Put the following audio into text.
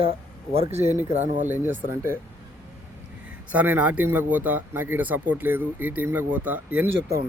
Work చేయడానికి రాని వాళ్ళు ఏం చేస్తారంటే, సార్ నేను ఆ టీంలోకి పోతా, నాకు ఇక్కడ సపోర్ట్ లేదు, ఈ టీంలోకి పోతా, ఇవన్నీ చెప్తా ఉంటారు.